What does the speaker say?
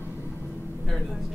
There it is.